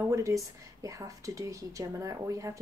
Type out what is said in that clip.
What it is you have to do here, Gemini. All you have to